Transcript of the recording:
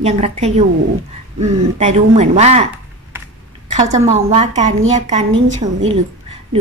ยังรักเธออยู่แต่ดูเหมือนว่า เขาจะมองว่าการเงียบการนิ่งเฉยหรือ